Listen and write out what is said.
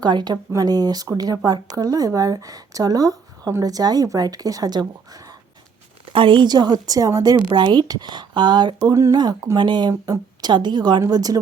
গাড়িটা মানে স্কুটিটা পার্ক করলো। এবার চলো আমরা যাই, ব্রাইডকে সাজাবো। আর এই যে হচ্ছে আমাদের ব্রাইড। আর ওর না মানে চারদিকে গান বাজছিল।